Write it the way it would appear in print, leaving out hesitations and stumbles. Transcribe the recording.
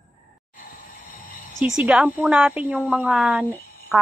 Sisigaan po natin yung mga